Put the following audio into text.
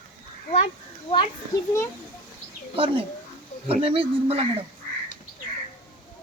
What's his name? Her name is Nirmala madam.